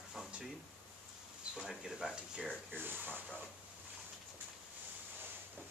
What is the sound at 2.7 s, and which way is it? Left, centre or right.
Speech, right.